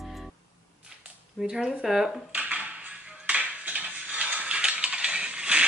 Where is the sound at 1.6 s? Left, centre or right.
Centre.